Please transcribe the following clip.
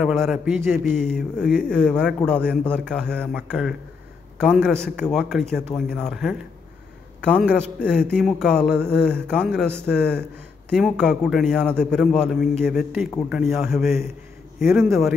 வளர பிஜேபி வரக்கூடாது என்பதற்காக மக்கள் காங்கிரஸுக்கு வாக்களிக்க துவங்கினார்கள். காங்கிரஸ் திமுக அல்லது காங்கிரஸ் திமுக கூட்டணியானது பெரும்பாலும் இங்கே வெற்றி கூட்டணியாகவே இருந்து.